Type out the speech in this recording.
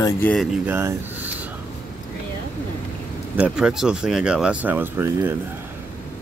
I get, you guys? That pretzel thing I got last time was pretty good.